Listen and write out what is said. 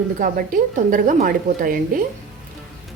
కాబట్టి తొందరగా మాడిపోతాయండి.